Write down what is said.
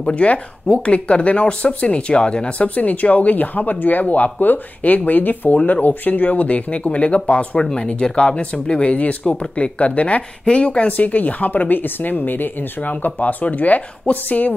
ऊपर जो है वो क्लिक कर देना और सबसे नीचे आ जाना। सबसे नीचे आओगे यहाँ पर जो है वो आपको एक भैया जी फोल्डर ऑप्शन जो है वो देखने को मिलेगा पासवर्ड मैनेजर का। आपने सिंपली भैया जी इसके ऊपर क्लिक कर देना है। Here you can see कि यहाँ पर भी इसने मेरे इंस्टाग्राम का पासवर्ड जो है वो सेव